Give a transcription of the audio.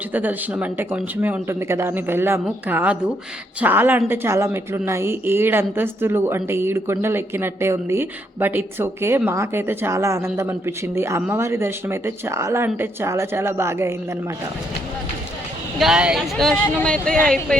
ఉచిత దర్శనం అంటే కొంచెమే ఉంటుంది కదా అని వెళ్ళాము. కాదు, చాలా అంటే చాలా మెట్లున్నాయి. 7 అంతస్తులు అంటే 7 కొండలు ఎక్కినట్టే ఉంది. But it's okay, మాకైతే చాలా ఆనందం అనిపించింది. అమ్మవారి దర్శనం అయితే చాలా అంటే చాలా చాలా బాగా అయిందనమాట. గైస్, దర్శనం అయితే అయిపోయింది.